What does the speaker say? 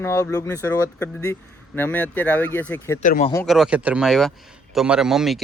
નવા બ્લોગની શરૂઆત કરી દીધી ને અમે અત્યારે આવી ગયા છે ખેતરમાં. શું કરવા ખેતરમાં આવ્યા? તો મારા મમ્મી.